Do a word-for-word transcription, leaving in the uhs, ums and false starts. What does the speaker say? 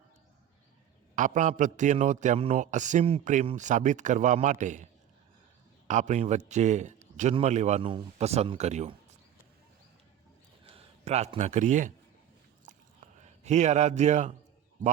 આપણા પ્રત્યેનો તેમનો અસીમ પ્રેમ સાબિત કરવા માટે આપણી વચ્ચે જન્મ લેવાનું પસંદ કર્યું. પ્રાર્થના કરીએ. હે આરાધ્ય.